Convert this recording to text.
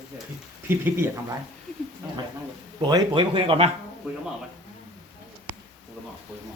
พี่อย่าทำร้าย นั่งเลยนั่งเลย ปุ๋ยปุ๋ยมาคุยกันก่อนมา คุยกับหมอไหม คุยกับหมอคุยกับหมอ